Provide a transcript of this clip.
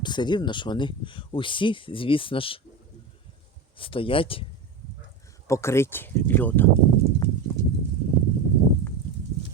Все рівно ж вони усі, звісно ж, стоять покриті льодом.